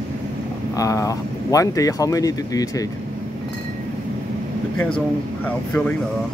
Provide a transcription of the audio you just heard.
One day, how many do you take? Depends on how I'm feeling.